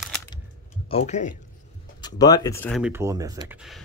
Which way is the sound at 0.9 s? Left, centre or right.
Centre.